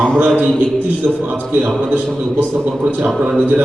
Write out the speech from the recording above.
আমরা যে 31 দফা আজকে আপনাদের সামনে উপস্থাপন করেছি, আপনারা নিজেরা।